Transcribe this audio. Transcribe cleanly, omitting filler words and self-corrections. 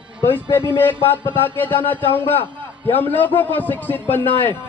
तो इस पे भी मैं एक बात बता के जाना चाहूंगा कि हम लोगों को शिक्षित बनना है।